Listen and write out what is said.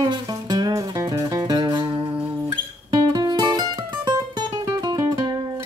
(no speech)